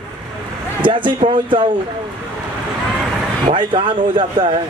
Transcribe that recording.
जैसे ही पहुंचता हूँ माइक ऑन हो जाता है।